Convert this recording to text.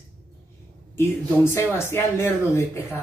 Y don Sebastián Lerdo de